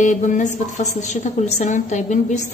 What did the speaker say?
بمناسبة فصل الشتاء، كل سنة وأنتم طيبين.